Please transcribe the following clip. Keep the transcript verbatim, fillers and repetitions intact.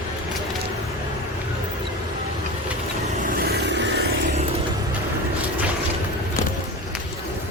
(no speech)